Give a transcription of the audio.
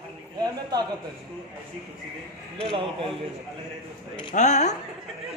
एमे ताकत है। ले लो, ले लो। हाँ।